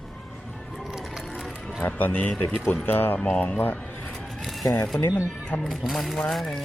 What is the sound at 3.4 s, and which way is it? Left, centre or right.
Speech, left.